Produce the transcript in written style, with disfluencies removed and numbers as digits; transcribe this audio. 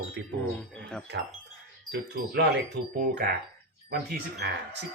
ที่ปู ครับ ครับ จุดถูกล่อเหล็กถูกปูกะวันที่15